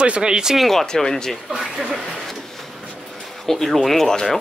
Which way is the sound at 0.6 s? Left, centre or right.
Centre.